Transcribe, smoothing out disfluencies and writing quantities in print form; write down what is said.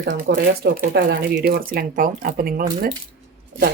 നമുക്ക് കുറേ stock out ആയതാണ്, വീഡിയോ കുറച്ച് ലെങ്ത് ആവും. അപ്പോൾ നിങ്ങളൊന്ന്.